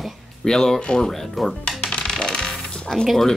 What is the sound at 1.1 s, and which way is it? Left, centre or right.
Speech, centre.